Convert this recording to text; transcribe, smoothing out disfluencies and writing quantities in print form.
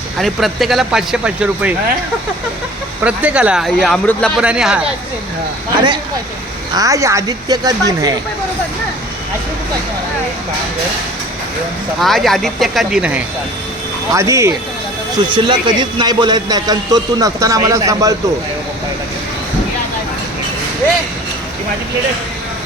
आणि प्रत्येकाला 500-500 रुपये प्रत्येकाला, अमृतला पण आणि हा. अरे, आज आदित्य का दिन है. आज आदित्य का दिन है. आधी सुशीलला कधीच नाही बोलायचं नाही, कारण तो तू नसताना आम्हाला सांभाळतो. ही माझी प्लेट आहे.